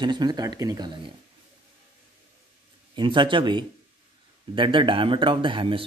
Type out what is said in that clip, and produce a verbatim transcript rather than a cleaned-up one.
इसमें से काट के निकाला गया। In such a way that the diameter of the.